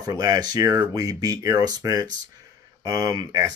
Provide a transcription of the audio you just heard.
For last year, we beat Errol Spence as